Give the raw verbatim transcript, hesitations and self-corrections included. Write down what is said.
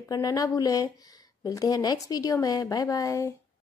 करना ना भूलें। मिलते हैं नेक्स्ट वीडियो में। Bye bye.